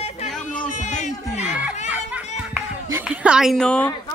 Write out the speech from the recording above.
Diablos 20. Ay, no.